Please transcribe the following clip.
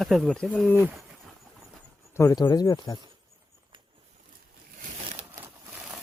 भेटते, पण थोडे थोडेच भेटतात.